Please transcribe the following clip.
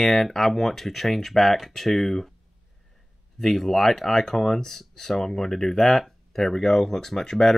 And I want to change back to the light icons, so I'm going to do that. There we go, looks much better.